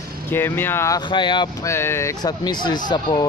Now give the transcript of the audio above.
Και μια high up εξατμίσεις από.